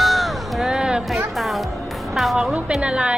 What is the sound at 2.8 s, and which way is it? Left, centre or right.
Speech, right.